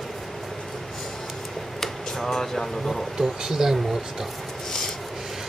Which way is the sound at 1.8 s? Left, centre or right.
Centre.